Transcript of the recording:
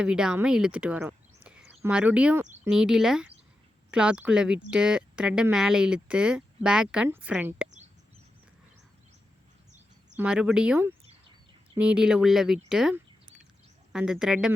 விடாமல் இழுத்துட்டு வரோம். மறுபடியும் நீடியில் கிளாத்குள்ளே விட்டு த்ரெட்டை மேலே இழுத்து back and front, மறுபடியும் நீடியில் உள்ளே விட்டு அந்த த்ரெட்டை.